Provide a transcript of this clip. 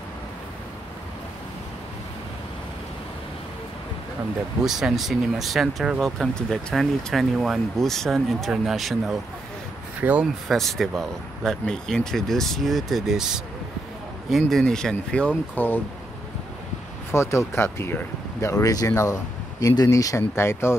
From the Busan Cinema Center, welcome to the 2021 Busan International Film Festival. Let me introduce you to this Indonesian film called Photocopier. The original Indonesian title